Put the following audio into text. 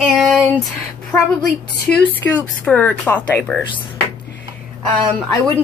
And probably 2 scoops for cloth diapers. I wouldn't